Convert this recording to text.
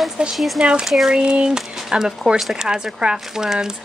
That she's now carrying. Of course, the Kaisercraft ones.